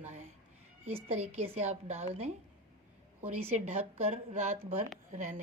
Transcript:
है। इस तरीके से आप डाल दें और इसे ढक कर रात भर रहने।